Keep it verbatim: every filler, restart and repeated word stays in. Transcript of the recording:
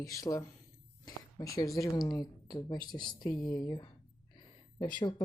Вийшла. Ось ще зрівнити, тут, бачите, з тією. Якщо.